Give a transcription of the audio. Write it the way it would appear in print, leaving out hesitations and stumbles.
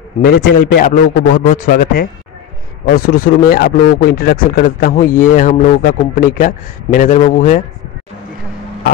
मेरे चैनल पे आप लोगों को बहुत बहुत स्वागत है। और शुरू शुरू में आप लोगों को इंट्रोडक्शन कर देता हूँ। ये हम लोगों का कंपनी का मैनेजर बाबू है।